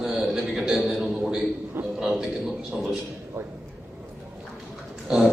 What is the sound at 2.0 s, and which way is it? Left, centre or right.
Speech, centre.